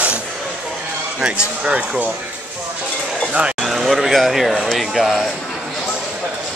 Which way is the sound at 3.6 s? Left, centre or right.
Centre.